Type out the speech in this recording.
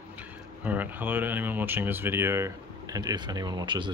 Alright, hello to anyone watching this video, and if anyone watches this.